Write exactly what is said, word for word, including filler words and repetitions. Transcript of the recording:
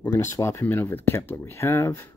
We're gonna swap him in over the Kepler we have.